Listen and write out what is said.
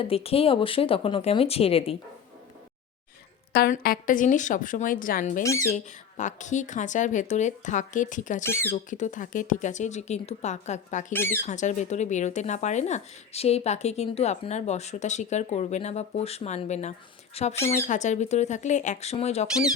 দেখেই অবশ্যই তখন ওকে আমি ছেড়ে দিই। কারণ একটা জিনিস সবসময় জানবেন যে পাখি খাঁচার ভেতরে থাকে ঠিক আছে, সুরক্ষিত থাকে ঠিক আছে, যে কিন্তু পাখি যদি খাঁচার ভেতরে বেরোতে না পারে না, সেই পাখি কিন্তু আপনার বশ্যতা স্বীকার করবে না বা পোষ মানবে না। সব সময় খাঁচার ভিতরে থাকলে এক সময় যখনই।